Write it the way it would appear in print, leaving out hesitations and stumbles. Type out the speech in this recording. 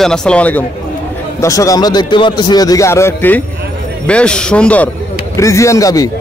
আসসালামু আলাইকুম। দর্শক, আমরা দেখতে পারতেছি এদিকে আরো একটি বেশ সুন্দর ফ্রিজিয়ান গাবি।